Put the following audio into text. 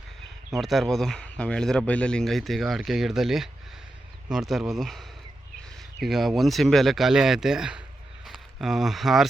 ನೋಡ್ತಾ ಇರ್ಬೋದು, ನಾವು ಎಳೆದಿರೋ ಬೈಲಲ್ಲಿ ಹಿಂಗೈತೆ ಈಗ ಅಡಿಕೆ ಗಿಡದಲ್ಲಿ. ನೋಡ್ತಾ ಇರ್ಬೋದು, ಈಗ ಒಂದು ಸಿಂಬೆ ಅಲ್ಲೇ ಖಾಲಿ ಐತೆ. ಆರು.